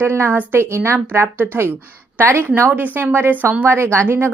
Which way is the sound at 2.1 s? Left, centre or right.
Right.